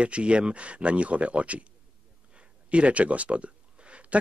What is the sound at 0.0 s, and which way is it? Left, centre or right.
Speech, right.